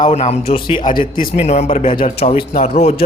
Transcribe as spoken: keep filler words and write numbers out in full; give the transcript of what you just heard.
નામજોશી આજે ત્રીસમી નવેમ્બર બે હજાર ચોવીસના રોજ.